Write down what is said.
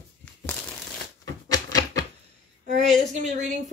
All right, this is going to be a reading.